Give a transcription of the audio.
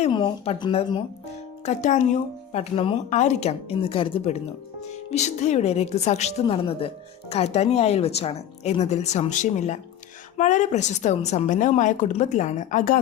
പട്ടണമോ കറ്റാനിയോ പട്ടണമോ ആയിരിക്കാം എന്ന് കരുതപ്പെടുന്നു. വിശുദ്ധയുടെ രക്തസാക്ഷിത്വം നടന്നത് കാറ്റാനിയായിൽ വെച്ചാണ് എന്നതിൽ സംശയമില്ല. വളരെ പ്രശസ്തവും സമ്പന്നവുമായ കുടുംബത്തിലാണ്.